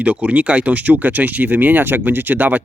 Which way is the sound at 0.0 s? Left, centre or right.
Right.